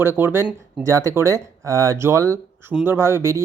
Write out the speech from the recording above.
করে করবেন যাতে করে জল সুন্দরভাবে বেরিয়ে।